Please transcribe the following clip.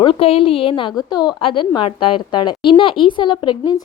ಅವಳ ಕೈಯಲ್ಲಿ ಏನಾಗುತ್ತೋ ಅದನ್ನ ಮಾಡ್ತಾ ಇರ್ತಾಳೆ. ಇನ್ನ ಈ ಸಲ ಪ್ರೆಗ್ನೆನ್ಸಿ.